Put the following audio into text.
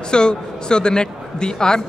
So the ARM.